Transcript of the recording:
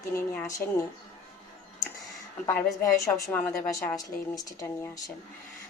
কিনে নিয়ে আসেননি। পারভেজ ভাই সবসময় আমাদের বাসায় আসলে এই মিষ্টিটা নিয়ে আসেন।